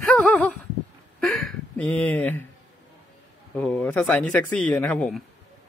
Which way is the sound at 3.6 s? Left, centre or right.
Centre.